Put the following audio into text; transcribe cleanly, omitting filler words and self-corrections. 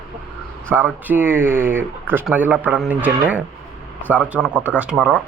Sir వచ్చి కృష్ణా జిల్లా పెడన నుంచి అండి. సార్ వచ్చి మన కొత్త కస్టమరు.